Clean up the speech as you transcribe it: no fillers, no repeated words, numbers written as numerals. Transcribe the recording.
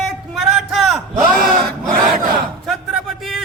Maratha, Chhatrapati.